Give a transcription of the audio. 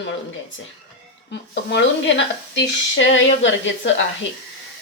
मळून घ्यायचं आहे. मळून घेणं अतिशय गरजेचं आहे.